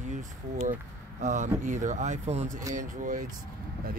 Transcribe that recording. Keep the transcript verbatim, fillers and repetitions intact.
Used for um, either iPhones, Androids. Uh,